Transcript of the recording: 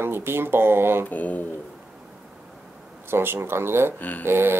にピンポーン。その瞬間にね、